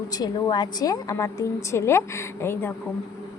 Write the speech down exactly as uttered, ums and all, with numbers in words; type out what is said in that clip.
ছেলেও আছে, আমার তিন ছেলে। এই দেখো।